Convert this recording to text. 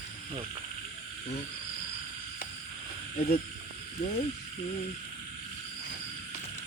এই যে।